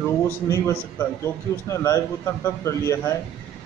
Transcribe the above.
रोगों से नहीं बच सकता, क्योंकि उसने लाइफ को इतना टफ कर लिया है।